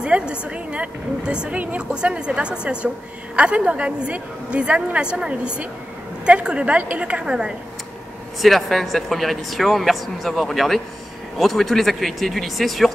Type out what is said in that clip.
Élèves de se réunir au sein de cette association afin d'organiser des animations dans le lycée telles que le bal et le carnaval. C'est la fin de cette première édition, merci de nous avoir regardés. Retrouvez toutes les actualités du lycée sur